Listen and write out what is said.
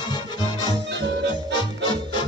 (no speech)